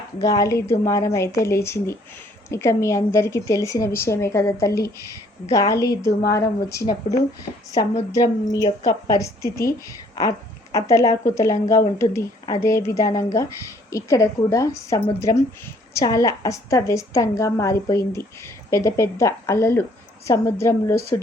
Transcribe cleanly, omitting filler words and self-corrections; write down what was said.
గాలి దుమారం అయితే లేచింది. ఇక మీ అందరికీ తెలిసిన విషయమే కదా తల్లి, గాలి దుమారం వచ్చినప్పుడు సముద్రం యొక్క పరిస్థితి అతలాకుతలంగా ఉంటుంది. అదే విధానంగా ఇక్కడ కూడా సముద్రం చాలా అస్తవ్యస్తంగా మారిపోయింది. పెద్ద పెద్ద అలలు సముద్రంలో.